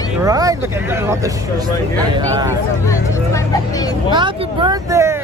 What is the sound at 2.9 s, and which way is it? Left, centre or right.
Speech, centre.